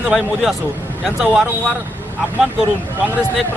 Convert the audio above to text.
भाई मोदी असो, यांचा वारंवार अपमान करून काँग्रेसने एक.